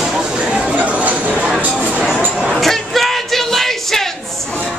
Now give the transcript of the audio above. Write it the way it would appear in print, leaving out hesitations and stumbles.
Congratulations!